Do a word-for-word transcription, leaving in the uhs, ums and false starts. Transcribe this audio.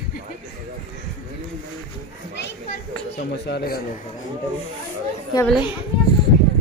समोसा वाले का? क्या बोले?